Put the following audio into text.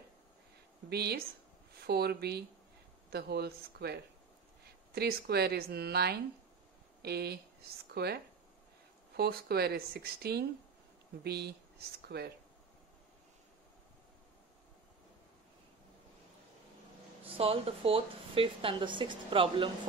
B is 4b the whole square. 3 square is 9a square. 4 square is 16b square. Solve the fourth, fifth and the sixth problem.